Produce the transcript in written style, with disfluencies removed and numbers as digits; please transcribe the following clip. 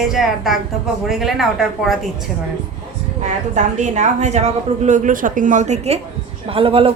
যায় আর দাগ ধব্বা ভরে গেলে না ওটার পরাতে ইচ্ছে করে। আর এত দাম দিয়ে নেওয়া হয় জামা কাপড়গুলো, এগুলো শপিং মল থেকে ভালো ভালো।